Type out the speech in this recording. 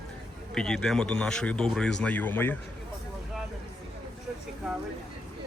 Підійдемо до нашої доброї знайомої. Що цікавить?